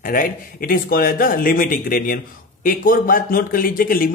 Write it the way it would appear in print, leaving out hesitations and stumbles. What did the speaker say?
Right, it is called as the limiting gradient. एक और बात नोट कर लीजिए कि।